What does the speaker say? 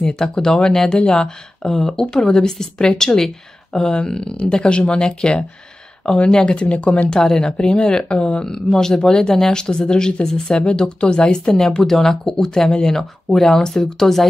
Tako da ova nedelja, upravo da biste sprečili, da kažemo, neke negativne komentare, na primjer, možda je bolje da nešto zadržite za sebe dok to zaista ne bude onako utemeljeno u realnosti, dok to zaista